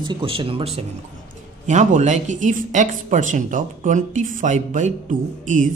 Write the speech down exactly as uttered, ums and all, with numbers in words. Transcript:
Question number seven को यहाँ बोल रहा है कि if x percent of twenty five by two is।